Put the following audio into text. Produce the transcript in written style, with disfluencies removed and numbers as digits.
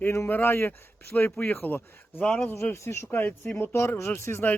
Він вмирає, пішло і поїхало. Зараз вже всі шукають цей мотор, вже всі знають.